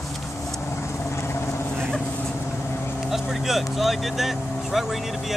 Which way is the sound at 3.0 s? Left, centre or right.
Centre.